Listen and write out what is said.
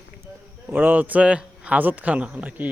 ওটা হচ্ছে হাজতখানা নাকি।